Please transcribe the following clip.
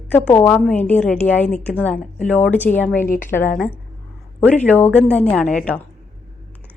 ഒക്കെ പോകാൻ വേണ്ടി റെഡിയായി നിൽക്കുന്നതാണ്, ലോഡ് ചെയ്യാൻ വേണ്ടിയിട്ടുള്ളതാണ്. ഒരു ലോകം തന്നെയാണ് കേട്ടോ.